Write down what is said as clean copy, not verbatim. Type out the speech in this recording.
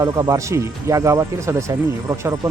तालुका बार्शी या गावातील सदस्यांनी वृक्षारोपण.